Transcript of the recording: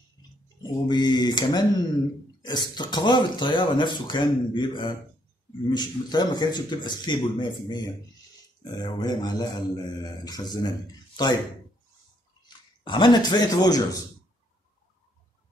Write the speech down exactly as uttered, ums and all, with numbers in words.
وكمان استقرار الطيارة نفسه كان بيبقى مش، الطيارة ما كانتش بتبقى stable مية في المية وهي معلقه الخزانات دي. طيب، عملنا اتفاقية روجرز.